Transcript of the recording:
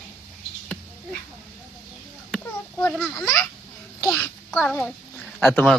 কুকুর মামা ক্যাট করো। আর তোমার।